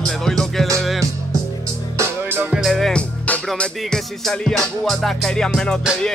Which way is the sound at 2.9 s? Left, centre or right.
Left.